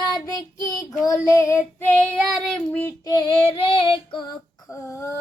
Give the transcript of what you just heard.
কি গলেতে আর মিটে রে কখন।